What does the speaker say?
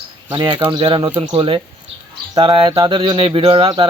মানে অ্যাকাউন্ট যারা নতুন খোলে তাদের জন্য এই ভিডিওটা। তারা।